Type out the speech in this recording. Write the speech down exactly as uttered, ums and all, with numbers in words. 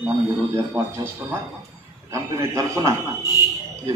మనం ఈరోజు ఏర్పాటు చేసుకున్నాం. కంపెనీ తరఫున. ఈ